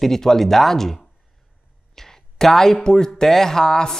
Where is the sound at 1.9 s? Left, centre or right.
Centre.